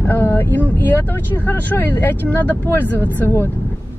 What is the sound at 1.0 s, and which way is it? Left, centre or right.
Speech, left.